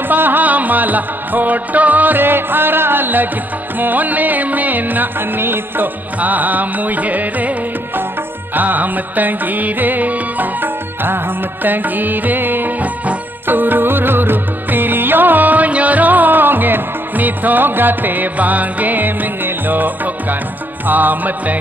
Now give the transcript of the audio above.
ᱵᱟᱦᱟ ᱢᱟᱞᱟ ᱦᱚᱴᱚᱜ ᱨᱮ ᱟᱨᱟᱜ ᱞᱟᱹᱜᱤᱫ ᱢᱚᱱᱮ ᱢᱮᱱᱟᱜ ᱱᱤᱛᱚᱜ ᱟᱢ ᱩᱭᱦᱟᱹᱨᱮ, ᱟᱢ ᱛᱟᱺᱜᱤ ᱨᱮ, ᱟᱢ ᱛᱟᱺᱜᱤ ᱨᱮ᱾ ᱛᱩᱨᱩᱨᱩᱨᱩ ᱛᱤᱨᱭᱳ ᱧᱚᱨᱚᱝᱮᱱ ᱱᱤᱛᱚᱜ ᱜᱟᱛᱮ ᱵᱟᱝᱜᱮᱢ ᱧᱮᱞᱚᱜ ᱠᱟᱱ ᱟᱢ।